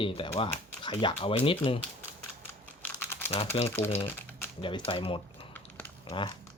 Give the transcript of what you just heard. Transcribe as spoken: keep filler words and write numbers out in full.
แต่ว่าขยักเอาไว้นิดนึง นะเครื่องปรุงอย่าไปใส่หมด นะ